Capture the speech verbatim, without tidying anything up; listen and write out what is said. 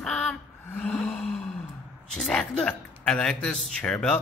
Mom. She's like, look, I like this chair belt.